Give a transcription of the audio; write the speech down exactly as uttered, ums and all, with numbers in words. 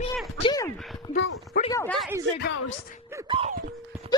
Get him! Bro, Where'd he go? That is a ghost.